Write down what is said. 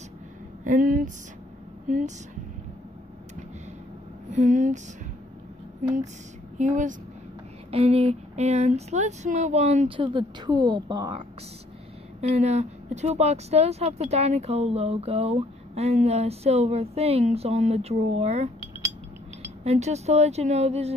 And he was any. And let's move on to the toolbox. And the toolbox does have the Dinoco logo and the silver things on the drawer. And just to let you know, this